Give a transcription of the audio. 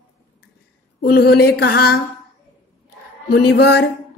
उन्होंने कहा, मुनिवर,